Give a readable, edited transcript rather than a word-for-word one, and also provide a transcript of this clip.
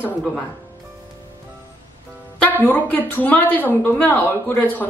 정도만. 딱 요렇게 두 마디 정도면 얼굴에